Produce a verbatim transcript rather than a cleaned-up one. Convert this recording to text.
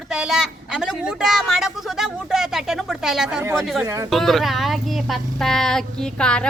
ಬಿಡ್ತಾ ಇಲ್ಲ. ಆಮೇಲೆ ಊಟ ಮಾಡಕ್ಕೂ ಸುಧಾ ಊಟ ತಟ್ಟೆನೂ ಬಿಡ್ತಾ ಇಲ್ಲ ಸರ್ ಕೋತಿಗಳು. ರಾಗಿ, ಭತ್ತ, ಅಕ್ಕಿ, ಖಾರ.